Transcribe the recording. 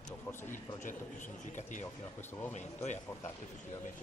Forse il progetto più significativo fino a questo momento, e ha portato effettivamente